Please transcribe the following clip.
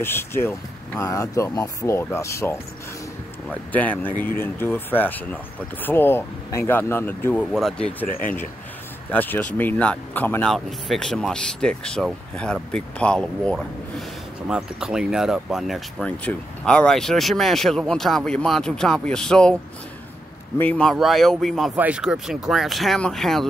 Still, I thought my floor got soft. I'm like, damn, nigga, you didn't do it fast enough. But the floor ain't got nothing to do with what I did to the engine. That's just me not coming out and fixing my stick. So it had a big pile of water. So I'm gonna have to clean that up by next spring too. All right, so it's your man Shizzle. One time for your mind, two time for your soul. Me, my Ryobi, my Vice Grips, and Gramps hammer. Hands.